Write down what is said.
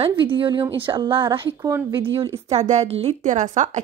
فيديو اليوم إن شاء الله راح يكون فيديو الاستعداد للدراسة.